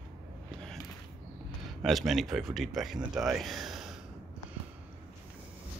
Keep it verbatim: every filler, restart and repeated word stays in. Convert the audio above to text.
As many people did back in the day.